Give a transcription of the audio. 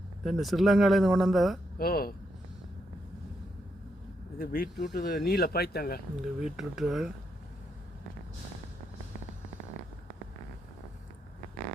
என்ன ஸ்ரீலங்காலேருந்து கொண்டு வந்ததா? ஓ, இது பீட்ரூட்டு நீல பாய்த்தாங்க. இங்கே பீட்ரூட்டுகள்.